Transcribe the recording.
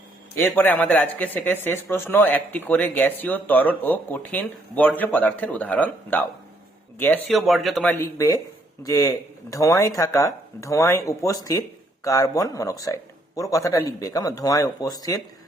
এরপরে আমাদের আজকে সেটের শেষ প্রশ্ন, একটি করে গ্যাসীয়, তরল ও কঠিন বর্জ্য পদার্থের উদাহরণ দাও। গ্যাসীয় বর্জ্য তোমরা লিখবে যে ধোঁয়ায় থাকা, ধোঁয়ায় উপস্থিত কার্বন মনোক্সাইড। পুরো কথাটা লিখবে, কেমন? ধোঁয়ায় উপস্থিত।